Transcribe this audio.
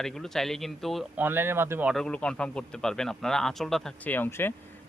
শাড়িগুলো চাইলে কিন্তু অনলাইনের মাধ্যমে অর্ডারগুলো কনফার্ম করতে পারবেন আপনারা। আঁচলটা থাকছে এই অংশে।